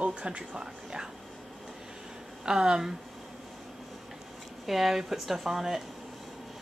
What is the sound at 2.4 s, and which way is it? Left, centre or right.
Speech, centre.